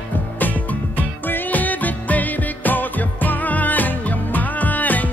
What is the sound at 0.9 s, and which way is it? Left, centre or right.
Music, left.